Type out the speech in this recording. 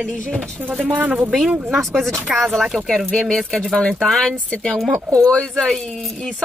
Ali, gente, não vou demorar, não. Vou bem nas coisas de casa lá que eu quero ver mesmo, que é de Valentine's, se tem alguma coisa e só.